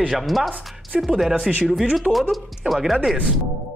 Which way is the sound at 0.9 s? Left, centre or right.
Centre.